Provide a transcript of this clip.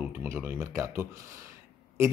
L'ultimo giorno di mercato, ed